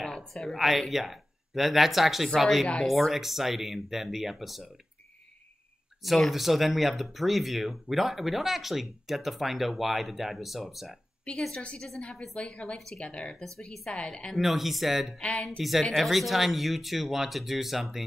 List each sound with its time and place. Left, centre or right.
0.3 s speech: centre
6.0 s speech: centre
11.5 s a woman's voice: centre
14.3 s speech: centre
15.1 s a woman's voice: left
15.4 s speech: centre